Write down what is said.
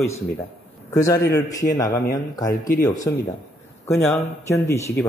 있습니다. 그 자리를 피해 나가면 갈 길이 없습니다. 그냥 견디시기.